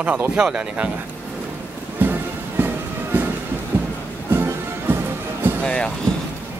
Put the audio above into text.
场多漂亮，你看看。哎呀。